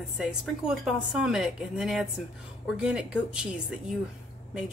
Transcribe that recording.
Say sprinkle with balsamic and then add some organic goat cheese that you made.